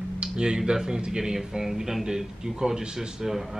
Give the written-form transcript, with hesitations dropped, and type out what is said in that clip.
Yeah, you definitely need to get in your phone. We done did. You called your sister.